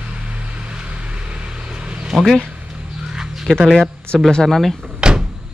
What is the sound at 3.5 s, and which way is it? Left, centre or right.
Speech, centre.